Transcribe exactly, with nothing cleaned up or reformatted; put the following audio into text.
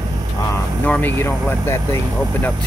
Um, normally you don't let that thing open up.